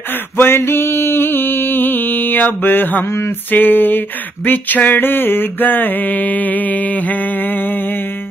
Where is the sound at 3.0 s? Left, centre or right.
Left.